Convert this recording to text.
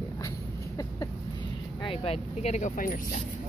Yeah. All right, bud. We got to go find our stuff.